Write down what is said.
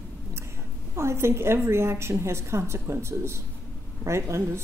Well, I think every action has consequences, right, Linda?